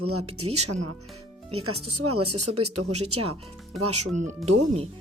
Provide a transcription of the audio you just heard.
Була підвішана, яка стосувалася особистого життя в вашому домі.